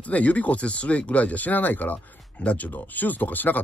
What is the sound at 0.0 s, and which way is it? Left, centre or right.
Speech, left.